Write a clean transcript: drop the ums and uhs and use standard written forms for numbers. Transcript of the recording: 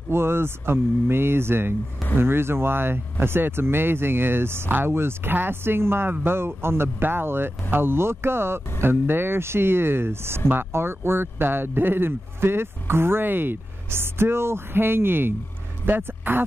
Was amazing. And the reason why I say it's amazing is I was casting my vote on the ballot. I look up and there she is. My artwork that I did in 5th grade, still hanging. That's